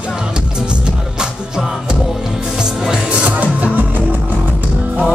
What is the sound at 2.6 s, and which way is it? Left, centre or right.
Music, centre.